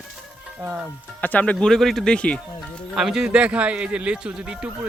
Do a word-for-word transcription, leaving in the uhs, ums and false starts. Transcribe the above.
আম। আচ্ছা, আমরা ঘুরে ঘুরে একটু দেখি। হ্যাঁ, ঘুরে ঘুরে। আমি যদি দেখাই, এই যে লেচু, যদি একটু উপরে।